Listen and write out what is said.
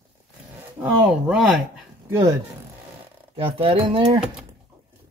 All right, good. Got that in there.